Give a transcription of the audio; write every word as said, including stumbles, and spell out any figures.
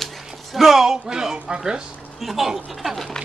No! Wait, no. On Chris? No.